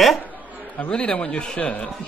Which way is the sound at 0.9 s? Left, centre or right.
Centre.